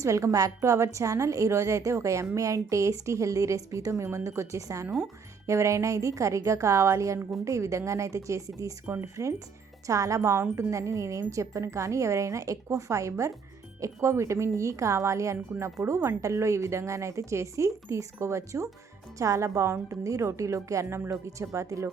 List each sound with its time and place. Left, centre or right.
0.0 s a woman's voice: right
8.9 s a woman's voice: right
9.8 s a woman's voice: right
15.4 s a woman's voice: right